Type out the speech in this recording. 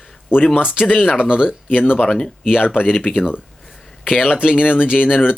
ഒരു മസ്ജിദിൽ നടന്നത് എന്ന് പറഞ്ഞ് ഇയാൾ പ്രചരിപ്പിക്കുന്നത്. കേരളത്തിൽ ഇങ്ങനെയൊന്നും ചെയ്യുന്നതിനൊരു